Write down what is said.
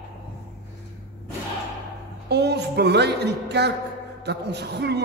Ons bely in die kerk dat ons glo.